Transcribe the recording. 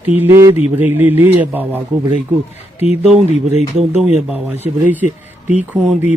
ဒီ4ဒီ break 4 4ရဲ့ပါဝါ9 break 9ဒီ3ဒီ break 3 3ရဲ့ပါဝါ8 break 8ဒီခွန်ဒီ